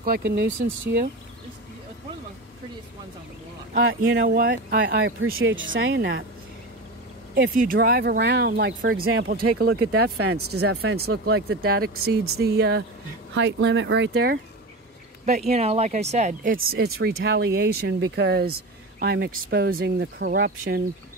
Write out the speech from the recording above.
Like a nuisance to you? It's one of the most prettiest ones on the block. You know what? I appreciate you saying that. If you drive around, like, for example, take a look at that fence. Does that fence look like that exceeds the height limit right there? But, you know, like I said, it's retaliation because I'm exposing the corruption.